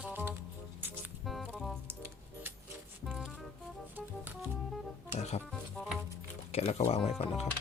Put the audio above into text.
นะครับ แกะแล้วก็วางไว้ก่อนนะครับ